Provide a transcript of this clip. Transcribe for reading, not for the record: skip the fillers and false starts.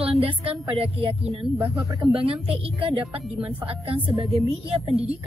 Berlandaskan pada keyakinan bahwa perkembangan TIK dapat dimanfaatkan sebagai media pendidikan.